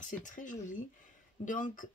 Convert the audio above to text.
C'est très joli. Donc,